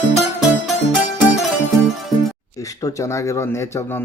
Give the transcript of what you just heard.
ಇಷ್ಟು ಚೆನ್ನಾಗಿರೋ ನೇಚರ್ನ.